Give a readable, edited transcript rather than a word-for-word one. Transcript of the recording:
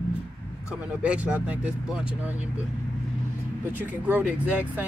Coming up, actually, I think that's bunching onion, but you can grow the exact same.